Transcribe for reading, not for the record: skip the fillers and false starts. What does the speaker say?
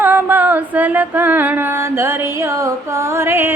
બહુ સલકાણા, દરિયો કરે.